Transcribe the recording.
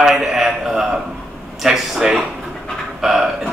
At Texas State in